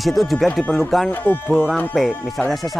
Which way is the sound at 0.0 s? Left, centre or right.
Centre.